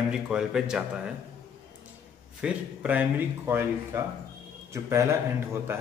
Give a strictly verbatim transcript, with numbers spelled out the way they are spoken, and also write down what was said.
Primary coil पे जाता है। फिर प्राइमरी कॉइल का जो पहला एंड होता है।